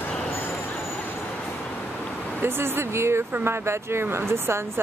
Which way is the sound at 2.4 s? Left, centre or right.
Right.